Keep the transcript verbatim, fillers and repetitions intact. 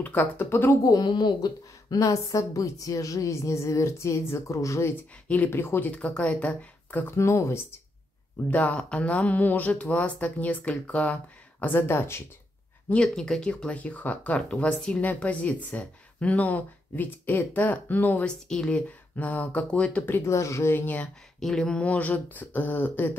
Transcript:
Как-то по-другому могут на события жизни завертеть, закружить, или приходит какая-то как новость. Да, она может вас так несколько озадачить. Нет никаких плохих карт, у вас сильная позиция. Но ведь это новость или какое-то предложение, или может это